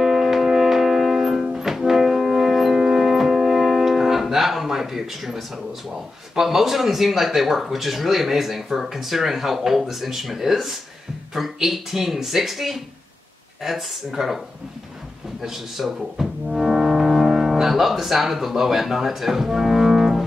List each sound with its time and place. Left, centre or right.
0.0 s music: centre
2.8 s music: centre
4.6 s speech: centre
15.4 s speech: centre
16.5 s music: centre
17.5 s speech: centre